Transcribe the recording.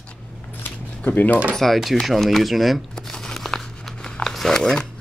Could be a note inside too showing the username. It's that way.